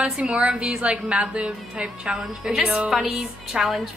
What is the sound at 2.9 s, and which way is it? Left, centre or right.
A woman's voice, centre.